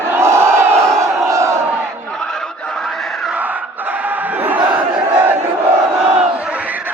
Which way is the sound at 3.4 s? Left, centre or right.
Right.